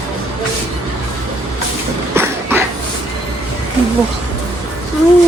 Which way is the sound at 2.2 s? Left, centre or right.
Centre.